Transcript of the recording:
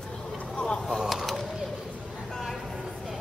Ah.